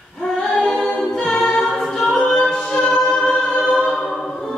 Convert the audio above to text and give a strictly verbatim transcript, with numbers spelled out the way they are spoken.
And death's dark shadow.